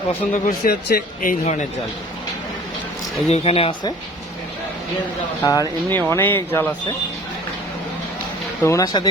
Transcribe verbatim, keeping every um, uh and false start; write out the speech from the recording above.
পছন্দ করছি হচ্ছে এই ধরনের জাল, এই যে এখানে আছে, আর এমনি অনেক জাল আছে। তো ওনার সাথে।